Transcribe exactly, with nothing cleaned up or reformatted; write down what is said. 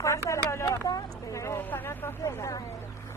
Fuerte el dolor. Ustedes están acostumbrados.